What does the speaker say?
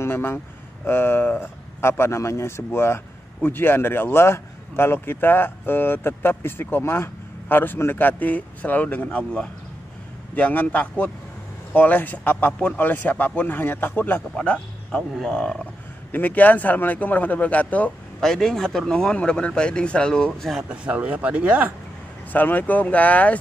Memang apa namanya, sebuah ujian dari Allah. Kalau kita tetap istiqomah harus mendekati selalu dengan Allah. Jangan takut oleh apapun, oleh siapapun, hanya takutlah kepada Allah. Demikian, assalamualaikum warahmatullahi wabarakatuh. Pak Iding, hatur nuhun, mudah-mudahan Pak Iding selalu sehat selalu ya Pak Iding ya. Assalamualaikum guys.